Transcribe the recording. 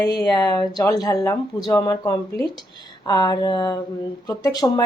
জল ঢাললাম, পুজো আমার কমপ্লিট। আর প্রত্যেক সোমবার।